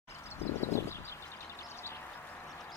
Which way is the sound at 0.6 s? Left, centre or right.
Left.